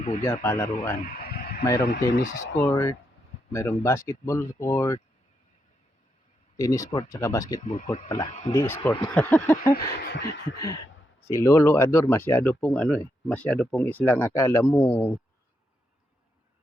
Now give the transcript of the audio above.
Po dyan, palaruan. Mayroong tennis court, mayroong basketball court, tennis court tsaka basketball court pala, hindi court. Si Lolo Ador masyado pong ano eh, masyado pong islang, akala mo.